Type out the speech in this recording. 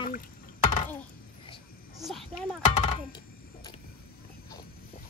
إيه. زحمة.